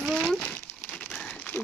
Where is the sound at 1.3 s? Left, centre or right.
Left.